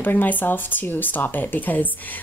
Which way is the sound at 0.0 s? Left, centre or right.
Left.